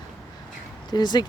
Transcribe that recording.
Denize.